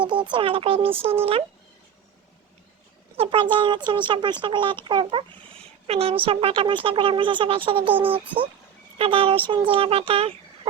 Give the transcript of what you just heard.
দিয়েছি, ভালো করে মিশিয়ে নিলাম। এ পর্যায়ে হচ্ছে আমি সব মশলাগুলো অ্যাড করব। মানে আমি সব বাটা মশলা, গুঁড়া মশলা সব একসাথে দিয়ে নিয়েছি। আদা, রসুন, জিরা বাটা,